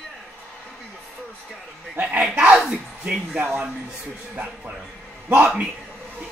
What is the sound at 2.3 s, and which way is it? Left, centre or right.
Speech, centre.